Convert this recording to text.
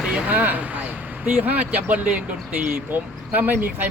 ตี 5 ตี 5จะบรรเลงดนตรีผมถ้าไม่มีใคร